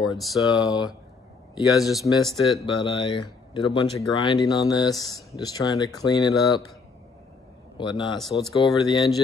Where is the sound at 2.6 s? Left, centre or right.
Centre.